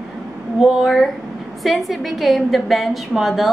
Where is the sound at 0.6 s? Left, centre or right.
Centre.